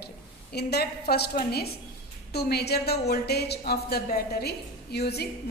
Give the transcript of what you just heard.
In that, first one is to measure the voltage of the battery using